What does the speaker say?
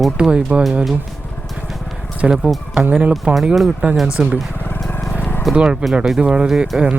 വൈബായാലും ചിലപ്പോൾ അങ്ങനെയുള്ള പണികൾ കിട്ടാൻ ചാൻസ് ഉണ്ട്. ഇത് കുഴപ്പമില്ല കേട്ടോ, ഇത് വളരെ.